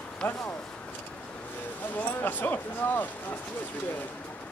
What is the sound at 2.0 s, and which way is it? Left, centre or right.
Speech, left.